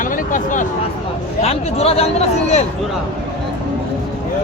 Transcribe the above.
আনুমানিক 5 মাস। দাম কি জোড়া জানবো না সিঙ্গেল? জোড়া।